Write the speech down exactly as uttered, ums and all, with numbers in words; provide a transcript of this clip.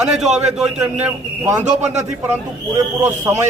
અને જો અવૈધ હોય તો એમને વાંધો પણ નથી, પરંતુ પૂરેપૂરો સમય.